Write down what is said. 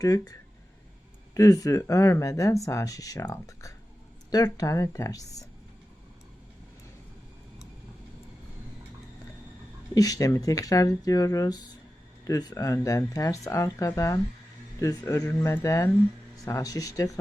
Düzü örmeden sağ şişe aldık. 4 tane ters. İşlemi tekrar ediyoruz. Düz önden ters arkadan, düz örülmeden sağ şişte.